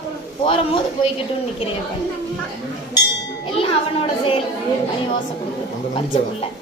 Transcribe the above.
போகிற போது போய்கிட்டும் நிற்கிறேன். எல்லாம் அவனோட செயல். மணி ஓசை கொடுக்குறது பச்சை புள்ள.